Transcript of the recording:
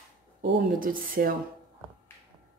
Oh, meu Deus do céu.